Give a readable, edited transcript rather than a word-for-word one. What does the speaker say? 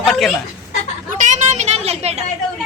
पटकन. कुठे आहे मामी आणलेला पेढा?